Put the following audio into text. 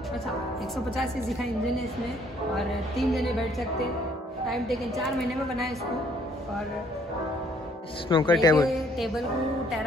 अच्छा, 150 सीसी का इंजन है इसमें और 3 जने बैठ सकते हैं। टाइम टेकन 4 महीने में बनाया इसको। और स्नूकर टेबल को।